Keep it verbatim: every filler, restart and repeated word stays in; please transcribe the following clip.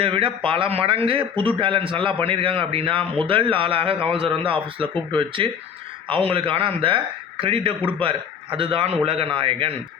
விட பல மடங்கு புது டேலண்ட்ஸ் நல்லா பண்ணியிருக்காங்க அப்படின்னா முதல் ஆளாக கமல் சார் வந்து ஆஃபீஸில் கூப்பிட்டு வச்சு அவங்களுக்கான அந்த கிரெடிட்டை கொடுப்பார். அதுதான் உலக நாயகன்.